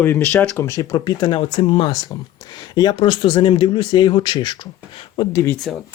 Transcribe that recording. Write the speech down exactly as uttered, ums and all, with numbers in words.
Мішечком, ще й пропітане оцим маслом. І я просто за ним дивлюся, я його чищу. От дивіться, от.